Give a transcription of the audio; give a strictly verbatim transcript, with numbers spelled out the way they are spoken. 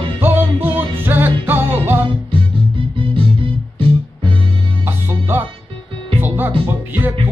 Дому чекала. А солдат, солдат поп'є.